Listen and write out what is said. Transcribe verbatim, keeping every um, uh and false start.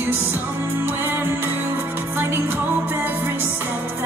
Somewhere new, finding hope every step.